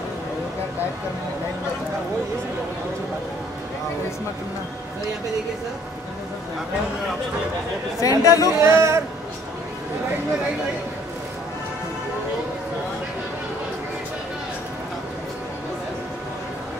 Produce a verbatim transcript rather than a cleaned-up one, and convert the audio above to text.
Type करने में time लगता है। वो ये Karishma Khanna. Sir यहाँ पे देखिए sir. Centre look.